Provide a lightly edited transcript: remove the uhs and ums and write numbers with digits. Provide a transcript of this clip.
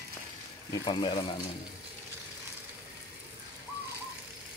Yung palmera namin.